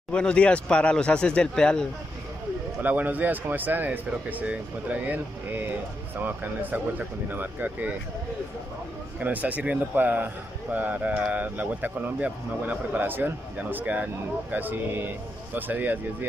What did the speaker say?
Buenos días para los Ases del Pedal. Hola, buenos días, ¿cómo están? Espero que se encuentren bien. Estamos acá en esta vuelta a Cundinamarca que nos está sirviendo para la Vuelta a Colombia, una buena preparación. Ya nos quedan casi 12 días, 10 días.